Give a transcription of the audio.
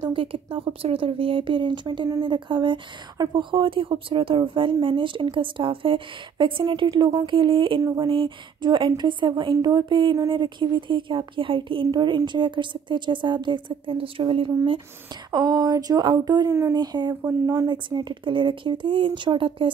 दूँ कि कितना खूबसूरत और VIP arrangement इन्होंने रखा हुआ है और बहुत ही खूबसूरत और वेल मैनेज्ड इनका स्टाफ है। वैक्सीनेटेड लोगों के लिए इन लोगों ने जो एंट्रेंस है वो इंडोर पे इन्होंने रखी हुई थी कि आपकी high tea indoor enjoy कर सकते हैं, जैसा आप देख सकते हैं दूसरे वाले रूम में। और जो आउटडोर इन्होंने है वो नॉन वैक्सीनेटेड के लिए रखी हुई थी। इन शॉर्ट आप कह